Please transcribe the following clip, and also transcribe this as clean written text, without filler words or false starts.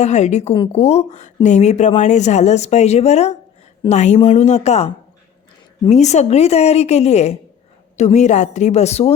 हळदी कुंकू नेहमीप्रमाणे झालंच पाहिजे बरं, नाही म्हणू नका. मी सगळी तयारी केली आहे. तुम्ही रात्री बसून.